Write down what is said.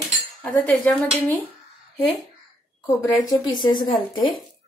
आता त्याच्यामध्ये मी हे खोबऱ्याचे पीसेस घालते.